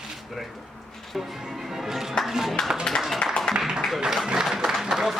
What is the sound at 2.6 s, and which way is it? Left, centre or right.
Music, centre.